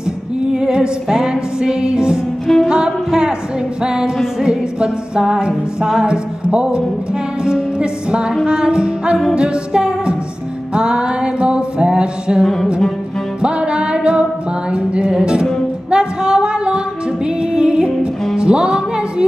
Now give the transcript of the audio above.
Yes, fancies are passing fancies, but sighing sighs, holding hands, this my heart understands. I'm old-fashioned, but I don't mind it. That's how I long to be, as long as you.